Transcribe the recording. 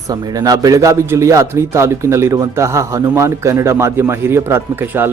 ಸಮ್ಮೇಳನ. ಬೆಳಗಾವಿ ಜಿಲ್ಲೆಯ ಅಥಣಿ ತಾಲೂಕಿನಲ್ಲಿರುವಂತಹ ಹನುಮಾನ್ ಕನ್ನಡ ಮಾಧ್ಯಮ ಹಿರಿಯ ಪ್ರಾಥಮಿಕ ಶಾಲೆ.